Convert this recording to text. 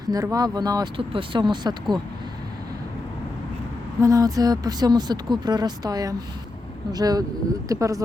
Не рвав, вона ось тут по всьому садку. Вона оце по всьому садку проростає. Вже тепер.